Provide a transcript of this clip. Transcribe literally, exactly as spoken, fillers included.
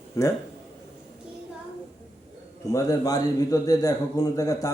না? কি রং? তোমাদের বাড়ির ভিতর দিয়ে দেখো কোনো জায়গায়।